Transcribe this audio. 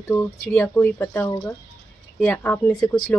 तो चिड़िया को ही पता होगा, या आप में से कुछ लोग।